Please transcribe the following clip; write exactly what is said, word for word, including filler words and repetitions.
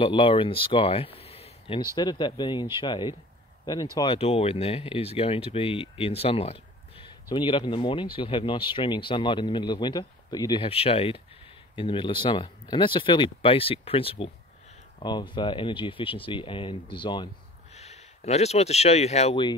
Lot lower in the sky, and instead of that being in shade, that entire door in there is going to be in sunlight. So when you get up in the mornings, you'll have nice streaming sunlight in the middle of winter, but you do have shade in the middle of summer. And that's a fairly basic principle of uh, energy efficiency and design. And I just wanted to show you how we